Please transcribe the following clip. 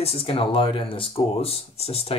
This is going to load in this gauze. It's just